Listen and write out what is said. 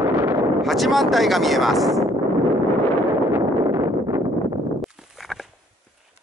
八幡平が見えます。